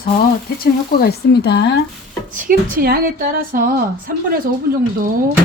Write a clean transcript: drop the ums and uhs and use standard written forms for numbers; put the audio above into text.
데치는 효과가 있습니다. 시금치 양에 따라서 3분에서 5분 정도.